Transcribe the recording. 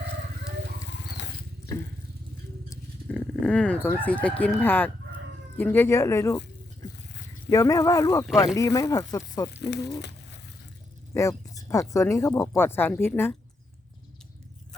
สมศรีจะกินผัก กินเยอะๆเลยลูก เดี๋ยวแม่ว่าลวกก่อนดีไหมผักสดๆไม่รู้ แต่ผักสวนนี้เขาบอกปลอดสารพิษนะ